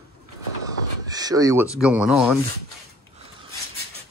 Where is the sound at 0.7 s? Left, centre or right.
Centre.